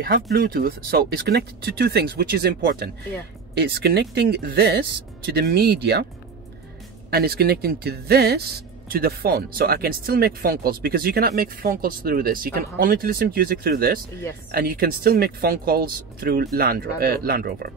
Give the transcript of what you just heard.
We have Bluetooth, so it's connected to two things, which is important. Yeah. It's connecting this to the media, and it's connecting to this to the phone. So I can still make phone calls, because you cannot make phone calls through this. You can only listen to music through this. Yes. And you can still make phone calls through Land Rover.